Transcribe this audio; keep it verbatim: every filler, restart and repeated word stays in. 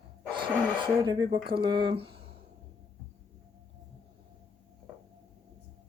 Şimdi şöyle bir bakalım.